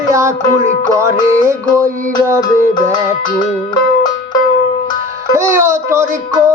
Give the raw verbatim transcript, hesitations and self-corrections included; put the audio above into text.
আকুল করে গৈরবে ব্যাকুল। এই অতর্ক।